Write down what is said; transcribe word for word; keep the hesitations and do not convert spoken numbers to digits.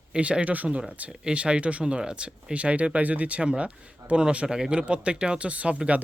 এই শাড়িটাও সুন্দর আছে, এই শাড়িটাও সুন্দর আছে। এই শাড়িটার প্রাইসও দিচ্ছি আমরা পনেরোশো টাকা। এগুলো প্রত্যেকটা হচ্ছে সফট গাদোয়াল।